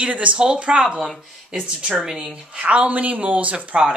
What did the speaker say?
Key to this whole problem is determining how many moles of product.